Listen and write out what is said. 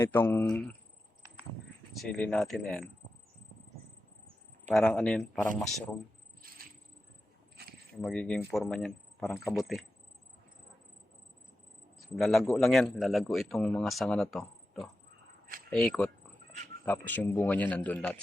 Itong sili natin na yan. Parang ano yun, parang mushroom. Yung magiging forma niyan, parang kabuti. So, lalago lang yan, lalago itong mga sanga na to. Ito. Ikot. Tapos yung bunga niya nandun lahat.